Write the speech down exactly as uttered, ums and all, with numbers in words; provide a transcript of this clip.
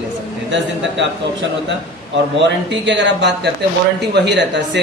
ले सकते हैं। दस दिन तक का आपका ऑप्शन होता है। और वारंटी की अगर आप बात करते हैं, वारंटी वही रहता है सेम।